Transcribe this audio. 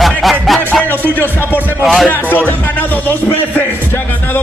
Lo tuyo está por demostrar. No ya ha ganado dos veces. Ya ha ganado.